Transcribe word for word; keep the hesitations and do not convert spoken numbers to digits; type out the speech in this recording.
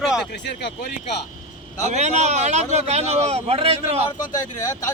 ಕೃಷಿಕ ಕೋರಿಕ. ನಾವೇನೋ ಹಾಳಾಗ್ಬೇಕಾ ನಾವು ಬಡ ರೈತರು. ಮಾಡ್ಕೊಂತ ಇದ್ರೆ.